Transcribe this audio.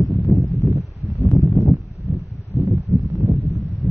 (no speech)